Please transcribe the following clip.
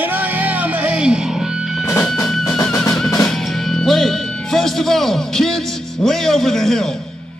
And I am a... Wait, first of all, kids, way over the hill.